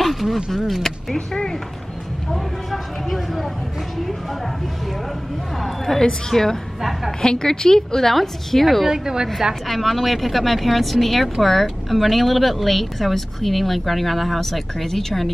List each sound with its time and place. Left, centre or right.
0.0 s a sound: centre
1.1 s speech: left
2.3 s speech: centre
5.9 s a woman's voice: centre
8.8 s a woman's voice: centre
9.7 s speech: centre